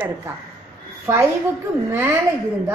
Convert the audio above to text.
இருக்கா? 5க்கு மேலே இருந்தால்.